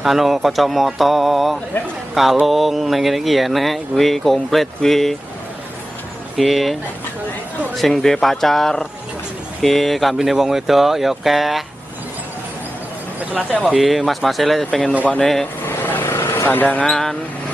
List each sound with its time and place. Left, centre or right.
0.0 s speech: centre
6.3 s speech: centre
13.2 s speech: right
13.7 s speech: centre
15.6 s vehicle: left
16.4 s speech: left
16.9 s speech: centre